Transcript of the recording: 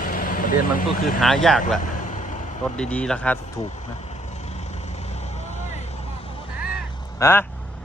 ประเด็นมันก็คือหายากแหละ รถดีๆ ราคาถูกๆนะ ฮะ